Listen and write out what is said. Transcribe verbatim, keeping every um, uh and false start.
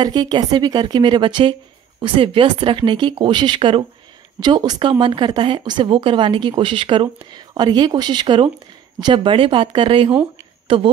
करके कैसे भी करके मेरे बच्चे उसे व्यस्त रखने की कोशिश करो। जो उसका मन करता है उसे वो करवाने की कोशिश करो और ये कोशिश करो जब बड़े बात कर रहे हों तो वो।